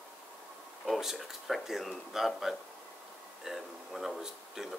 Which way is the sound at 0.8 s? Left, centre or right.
Centre.